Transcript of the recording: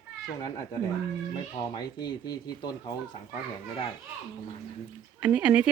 ช่วงนั้นอาจจะแดดไม่พอไหมที่ต้นเขาสังเคราะห์แสงไม่ได้ประมาณนั้น อันนี้ที่